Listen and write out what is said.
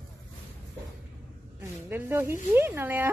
Luag luag hib hib no li.